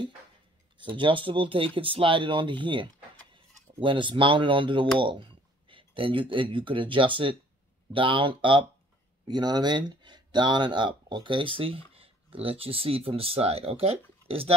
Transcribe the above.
It's adjustable, take it, slide it onto here when it's mounted onto the wall. Then you could adjust it down, up, you know what I mean? Down and up, okay? See? Let you see it from the side, okay? Is that